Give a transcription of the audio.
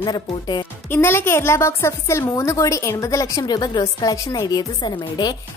Report. ഇന്നലെ Kerala box ഓഫീസിൽ 3 കോടി 80 ലക്ഷം രൂപ ഗ്രോസ് കളക്ഷൻ നേടിയത് സിനിമയുടെ.